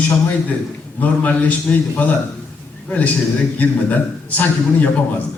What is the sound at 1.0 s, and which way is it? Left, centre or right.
Speech, left.